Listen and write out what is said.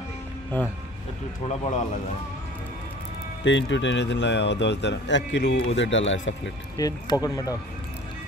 हाँ। तो थोड़ा बड़ा वाला है। 10 to 10 दिन लाया 10 दिरहम 1 किलो उधर डाला है चॉकलेट। ये पॉकेट में डाल।